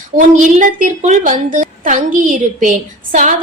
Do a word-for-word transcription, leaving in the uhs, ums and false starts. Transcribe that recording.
உன் இல்லத்திற்குள் வந்து தங்கியிருப்பேன். சாத.